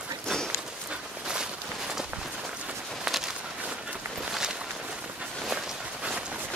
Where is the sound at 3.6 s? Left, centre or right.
Right; by 5.8 s centre.